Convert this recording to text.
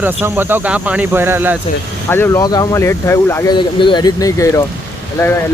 રસ્તામાં બતાવો કાં પાણી ભરાયેલા છે. આજે વ્લોગ આવવામાં લેટ થયું એવું લાગે છે, કેમ કે એડિટ નહીં કર્યો એટલે.